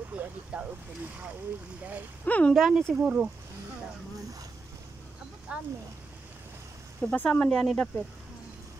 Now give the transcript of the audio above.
Di ani taob kani haoy inday. Dani siguro. Ani taman. Abot ani. Kay basa man di ani dapit.